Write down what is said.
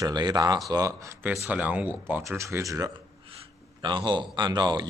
使雷达和被测量物保持垂直，然后按照。